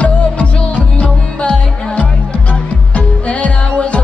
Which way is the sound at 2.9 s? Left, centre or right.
Left.